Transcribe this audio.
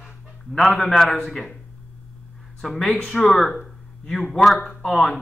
None of it matters again. So make sure you work on